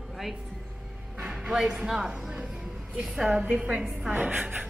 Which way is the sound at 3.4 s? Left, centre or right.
Right.